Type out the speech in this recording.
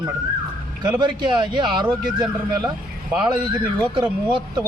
ಮಾಡಿದ್ವಿ. ಕಲಬೆರಕೆ ಆಗಿ ಆರೋಗ್ಯ ಜನರ ಮೇಲೆ ಭಾಳ ಈಗಿನ ಯುವಕರ 30.